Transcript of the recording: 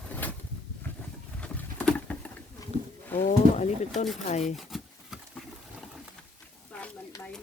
โอ้ อันนี้เป็นต้นไผ่ ฟานมันใบ